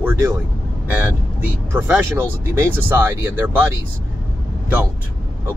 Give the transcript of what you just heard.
We're doing. And the professionals at the Humane Society and their buddies don't.